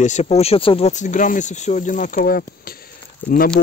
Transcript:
Если получается в 20 грамм, если все одинаковое. Набор.